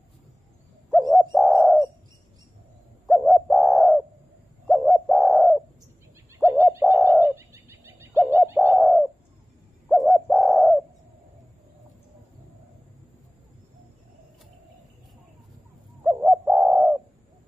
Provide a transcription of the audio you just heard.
(no speech)